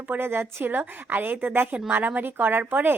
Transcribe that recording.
পড়ে যাচ্ছিল। আর এই তো দেখেন মারামারি করার পরে।